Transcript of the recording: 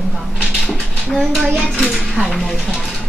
講。兩個一次。係，冇錯。